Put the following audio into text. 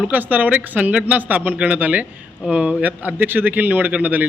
तालुका स्तरावर एक संघटना स्थापन करण्यात आले, यात अध्यक्ष देखील निवड करण्यात आलेली.